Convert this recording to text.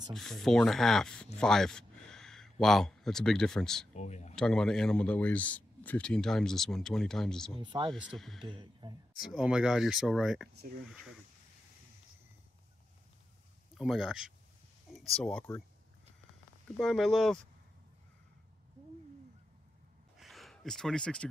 4.5, 5. Wow, that's a big difference. Oh yeah. Talking about an animal that weighs 15 times this one, 20 times this one. I mean, 5 is still pretty big, right? Oh my God, you're so right. Considering he tried to. Oh my gosh, it's so awkward. Goodbye, my love. It's 26 degrees.